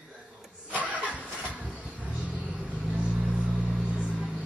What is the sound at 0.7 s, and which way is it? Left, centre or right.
Vehicle, right.